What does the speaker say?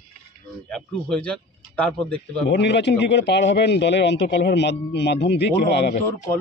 Approve হয়ে যাক, তারপর দেখতে পাবেন। ভোট নির্বাচন কি করে পার হবেন দলের অন্তর্কলহের মাধ্যম দিয়ে কিভাবে আগাবেন?